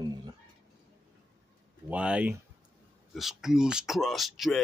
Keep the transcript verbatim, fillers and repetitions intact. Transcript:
Why? The screws cross.